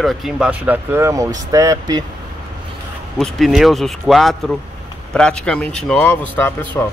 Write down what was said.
Aqui embaixo da cama, o step, os pneus, os quatro, praticamente novos, tá, pessoal?